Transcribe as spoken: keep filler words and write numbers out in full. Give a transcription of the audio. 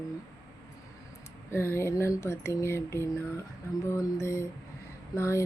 என்னென்னு பார்த்தீங்க அப்படின்னா, நம்ம வந்து நான்.